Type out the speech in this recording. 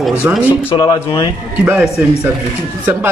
w zanmi. Sè w la pa di w anyen? Ki bagay sè misye ap di? Sè m pa.